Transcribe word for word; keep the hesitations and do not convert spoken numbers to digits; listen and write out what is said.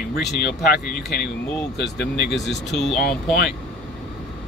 Reach in your pocket, you can't even move because them niggas is too on point.